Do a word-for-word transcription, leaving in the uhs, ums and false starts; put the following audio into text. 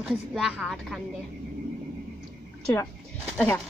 Because they're hard candy. Do that. Okay.